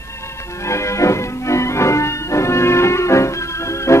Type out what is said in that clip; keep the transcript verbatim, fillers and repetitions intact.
(no speech)